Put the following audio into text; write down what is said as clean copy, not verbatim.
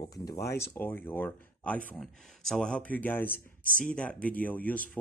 Device or your iPhone. So I hope you guys see that video useful.